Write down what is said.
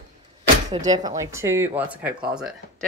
So definitely two, well, it's a coat closet.